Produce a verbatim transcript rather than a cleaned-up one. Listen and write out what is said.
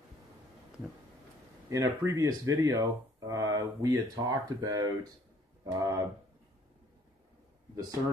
In a previous video, uh, we had talked about uh, the